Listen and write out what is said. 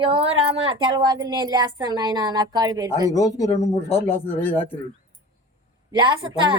అయ్యో రామా, తెల్లవారులు నేను లేస్తాను నాయన, నాకు కాళ్ళు పెడతాను. రోజుకు 2-3 సార్లు లేస్తుంది రాత్రి. లేస్తా.